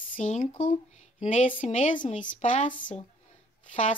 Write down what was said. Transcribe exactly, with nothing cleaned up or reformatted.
Cinco. Nesse mesmo espaço, faço.